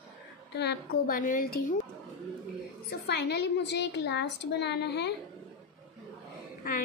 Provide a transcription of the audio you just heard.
तो मैं आपको बाद में मिलती हूँ। सो फाइनली मुझे एक लास्ट बनाना है।